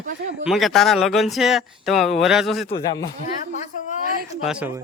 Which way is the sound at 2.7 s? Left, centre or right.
Centre.